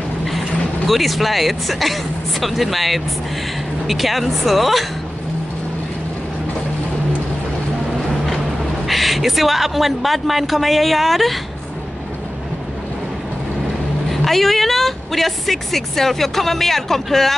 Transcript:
Goodies flight. Something might be cancelled. You see what happened when bad man come at your yard? Are you, you know, with your sick, sick self, you come at me and come.